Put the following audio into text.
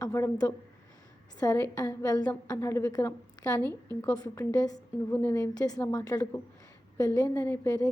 అవ్వడంతో. సరే వెళ్దాం అన్నాడు విక్రమ్. కానీ ఇంకో 15 డేస్ నువ్వు నేనేం చేసినా మాట్లాడకు. పెళ్ళైందనే పేరే.